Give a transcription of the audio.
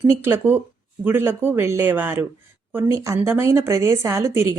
పిక్నిక్లకు, గుడులకు వెళ్ళేవారు. కొన్ని అందమైన ప్రదేశాలు తిరిగారు.